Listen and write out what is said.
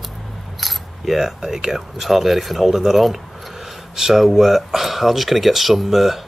Yeah, there you go. There's hardly anything holding that on. So I'm just going to get some